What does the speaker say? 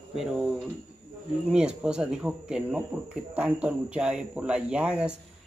Pero mi esposa dijo que no, porque tanto luchaba por las llagas.